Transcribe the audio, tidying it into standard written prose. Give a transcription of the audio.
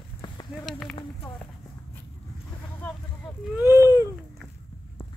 بیا بریم، بیا بریم.